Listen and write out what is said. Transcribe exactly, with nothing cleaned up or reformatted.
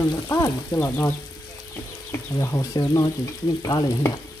Nó cá gì cho là đó giờ hồ sơ nó chỉ những cá liền.